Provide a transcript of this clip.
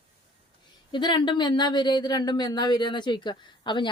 ഇത് രണ്ടും എന്നാ വരിക, ഇത് രണ്ടും എന്നാ വരിക എന്നാ ചോദിക്കുക. അപ്പൊ.